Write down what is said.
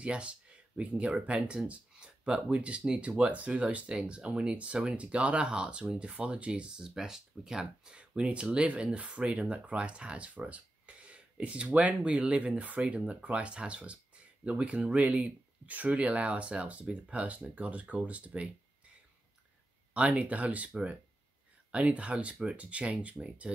Yes, we can get repentance, but we just need to work through those things, and we need to guard our hearts, and we need to follow Jesus as best we can. We need to live in the freedom that Christ has for us. It is when we live in the freedom that Christ has for us that we can really, truly allow ourselves to be the person that God has called us to be. I need the Holy Spirit. I need the Holy Spirit to change me,